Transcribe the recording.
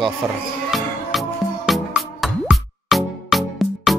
Cover.